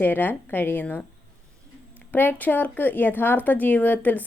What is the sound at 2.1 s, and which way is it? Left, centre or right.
A woman's voice, left.